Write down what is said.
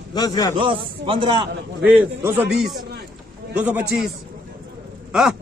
10 10 15 20 220 225। हाँ।